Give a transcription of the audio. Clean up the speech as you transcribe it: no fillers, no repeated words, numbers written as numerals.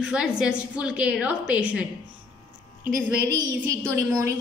For zestful care of patient. It is very easy to mnemonic.